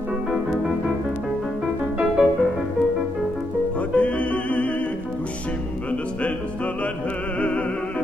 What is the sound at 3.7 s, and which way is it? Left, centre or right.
Music, left.